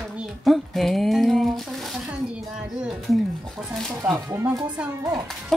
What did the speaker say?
に、うん、へえ。それこそハンディのあるお子さんとかお孫さんを。